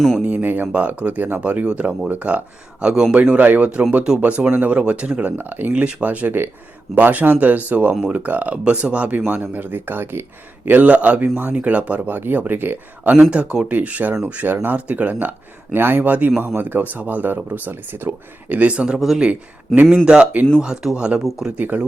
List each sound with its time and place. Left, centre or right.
0.2 s speech: right; by 3.2 s centre
3.2 s speech: right
4.4 s speech: right
4.7 s speech: centre
13.3 s speech: centre
18.9 s speech: centre
19.7 s speech: centre
20.6 s speech: centre
21.2 s speech: centre
21.6 s speech: right